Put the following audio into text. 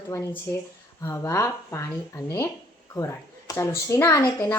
મહત્વની છે? હવા, પાણી અને ખોરાક. ચાલો, શ્રીના અને તેના